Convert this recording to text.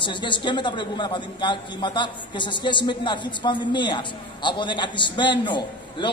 Σε σχέση και με τα προηγούμενα πανδημικά κύματα και σε σχέση με την αρχή της πανδημίας. Αποδεκατισμένο.